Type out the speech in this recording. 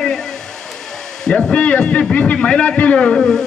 SC, ST, BC మైనార్టీలు.